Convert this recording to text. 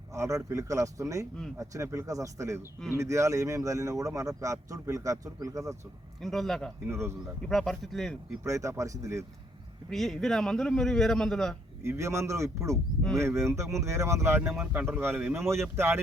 Already పిలకలు వస్తున్నాయి, వచ్చిన పిలక వస్తలేదు. ఇన్ని దియాలు ఏమేమి చల్లినా కూడా మన అచ్చుడు పిలక అచ్చుడు పిలక అచ్చుడు. ఇన్ని రోజుల దాకా. ఇన్ని రోజుల దాకా. ఇప్పుడు ఆ పరిస్థితి లేదు. ఇప్పుడైతే ఆ పరిస్థితి లేదు. ఇప్పుడు ఇవి నా మందులు, మీరు వేరే మందులు? ఇవే మందులు ఇప్పుడు. మేము ఇంతకు ముందు వేరే మందులు ఆడినాం కానీ కంట్రోల్ కాలేదు. ఏమేమో చెప్తే ఆడి.